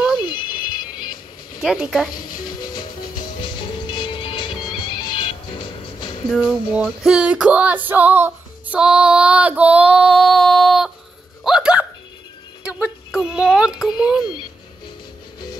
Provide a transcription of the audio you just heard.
On. Chết đi coi. Do one so go. Oh God! Come on, come on.